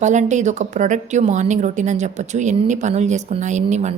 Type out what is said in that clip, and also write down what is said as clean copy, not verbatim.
చెప్పాలంటే ఇది ఒక productive morning routine అని చెప్పొచ్చు. ఎన్ని పనులు చేసుకున్నా, ఎన్ని వంటలు.